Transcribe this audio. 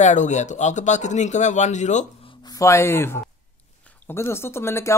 Add हो गया। तो आपके पास कितनी इनकम है, 105। ओके दोस्तों, तो मैंने क्या